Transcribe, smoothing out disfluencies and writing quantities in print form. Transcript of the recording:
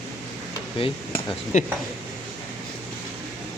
Okay.